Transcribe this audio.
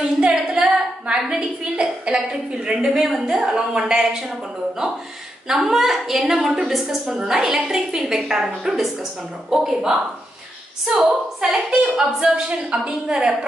இந்த இடத்துல magnetic field, electric field ரெண்டுமே வந்து அலாங் ஒன் டைரக்ஷனில் கொண்டு வரணும். நம்ம என்ன மட்டும் டிஸ்கஸ் பண்ணுறோம்னா electric field vector மட்டும் டிஸ்கஸ் பண்ணுறோம். ஓகேவா? So selective absorption அப்படிங்கிற